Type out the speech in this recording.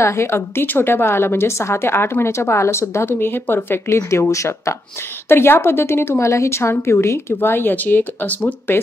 आहे. अगदी छोट्या बाळाला म्हणजे 6 ते 8 महिन्याच्या बाळाला सुद्धा तुम्ही हे परफेक्टली देऊ शकता. तर या पद्धतीने तुम्हाला ही छान प्युरी किंवा याची एक स्मूथ पेस्ट.